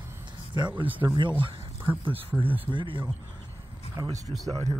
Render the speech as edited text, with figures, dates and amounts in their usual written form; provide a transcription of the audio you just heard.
That was the real purpose for this video. I was just out here.